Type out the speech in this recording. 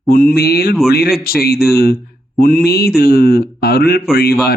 உன்மேல் ஒளிரச் செய்து உன்மீது அருள் பொழிவார்.